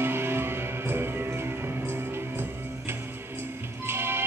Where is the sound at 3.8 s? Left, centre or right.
Right.